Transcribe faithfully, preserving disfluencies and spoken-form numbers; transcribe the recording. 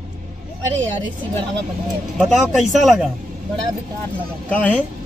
अरे यार इसी बढ़ावा पड़। बताओ कैसा लगा? बड़ा बेकार लगा। काहे?